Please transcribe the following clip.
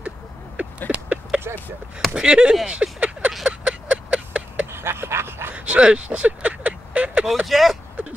Pięć. Sześć. Pójdzie?